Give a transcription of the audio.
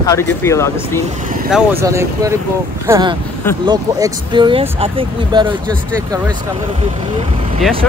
How did you feel, Augustine? That was an incredible local experience. I think we better just take a rest a little bit here. Yeah, sure.